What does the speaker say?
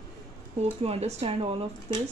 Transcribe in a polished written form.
Hope you understand all of this.